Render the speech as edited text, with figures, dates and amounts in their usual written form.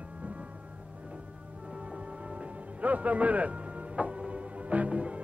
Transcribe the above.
Just a minute.